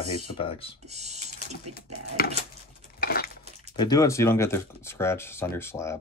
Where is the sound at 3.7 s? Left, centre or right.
Centre.